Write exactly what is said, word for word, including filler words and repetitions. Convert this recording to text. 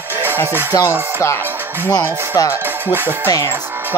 I said, don't stop, won't stop with the fans.